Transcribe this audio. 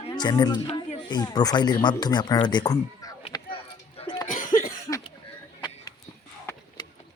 Channel এই প্রোফাইলের মাধ্যমে আপনারা দেখুন।